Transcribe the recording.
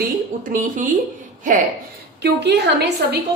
उतनी ही है, क्योंकि हमें सभी को।